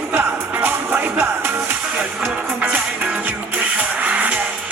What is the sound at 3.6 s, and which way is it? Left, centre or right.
Music, right.